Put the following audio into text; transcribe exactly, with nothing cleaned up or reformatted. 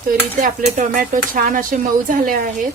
तर इथे आपले टोमॅटो छान असे मऊ झाले आहेत.